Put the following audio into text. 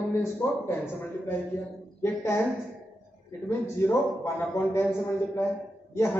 हमने इसको 10 से मल्टीप्लाई किया, ये 10th it mean 0 1/10 से मल्टीप्लाई, ये।